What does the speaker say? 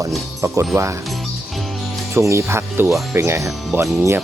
ปรากฏว่า ช่วงนี้พักตัวเป็นไงฮะบอลเงียบ